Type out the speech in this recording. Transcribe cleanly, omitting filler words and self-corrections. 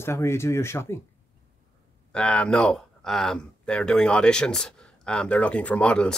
Is that where you do your shopping? No. They're doing auditions. They're looking for models.